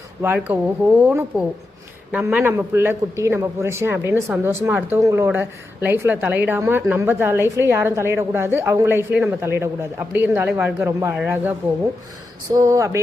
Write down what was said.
வாழ்க்கை ஓஹோன்னு போகும். நம்ம நம்ம பிள்ளை குட்டி, நம்ம புருஷன் அப்படின்னு சந்தோஷமாக அடுத்தவங்களோட லைஃப்பில் தலையிடாமல், நம்ம லைஃப்லேயும் யாரும் தலையிடக்கூடாது, அவங்க லைஃப்லேயும் நம்ம தலையிடக்கூடாது. அப்படி இருந்தாலே வாழ்க்கை ரொம்ப அழகாக போகும். ஸோ அப்படியே.